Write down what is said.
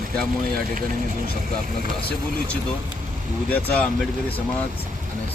त्यामुळे या ठिकाणी मी दोन शब्द आपणास असे बोलू इच्छितो की उद्याचा आंबेडकरी समाज आणि